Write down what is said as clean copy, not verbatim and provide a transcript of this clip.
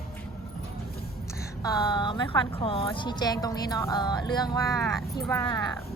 แม่ขวัญขอชี้แจงตรงนี้เนาะเรื่องว่าที่ว่า